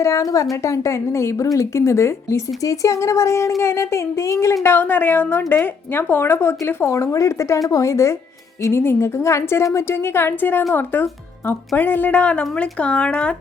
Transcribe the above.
തരാന്ന് പറഞ്ഞിട്ടാണ് കേട്ടോ എന്നെ നെയ്ബർ വിളിക്കുന്നത്. ലിസി ചേച്ചി അങ്ങനെ പറയുകയാണെങ്കിൽ അതിനകത്ത് എന്തെങ്കിലും ഉണ്ടാവും അറിയാവുന്നതുകൊണ്ട് ഞാൻ പോണ പോക്കിൽ ഫോണും കൂടി എടുത്തിട്ടാണ് പോയത്. ഇനി നിങ്ങൾക്കും കാണിച്ചു തരാൻ പറ്റുമെങ്കിൽ കാണിച്ചു തരാമെന്ന് ഓർത്തു. അപ്പോഴല്ലടാ നമ്മൾ കാണാത്ത